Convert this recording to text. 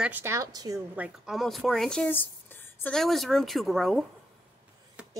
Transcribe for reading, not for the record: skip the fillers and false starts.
Stretched out to like almost 4 inches. So there was room to grow.